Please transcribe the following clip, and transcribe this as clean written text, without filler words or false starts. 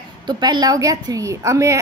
तो पहला हो गया 3। हमें।